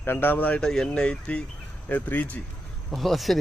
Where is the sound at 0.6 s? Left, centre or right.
Centre; by 2.4 s left.